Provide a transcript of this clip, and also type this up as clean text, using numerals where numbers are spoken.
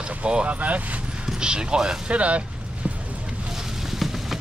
10块啊，10块啊。起来。